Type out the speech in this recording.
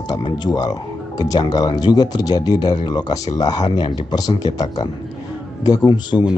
Tak menjual. Kejanggalan juga terjadi dari lokasi lahan yang dipersengketakan. Gakumsu.